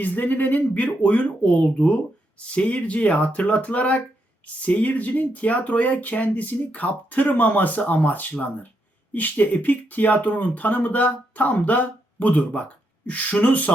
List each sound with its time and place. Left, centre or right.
0.0 s speech: left